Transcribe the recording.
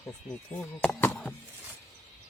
Косний кожух.